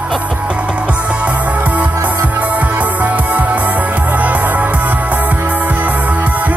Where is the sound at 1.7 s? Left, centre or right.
Right.